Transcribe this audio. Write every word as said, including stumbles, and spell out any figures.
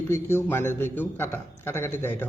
P cube minus B cube কাটা, কাটাকাটি যায় এটা।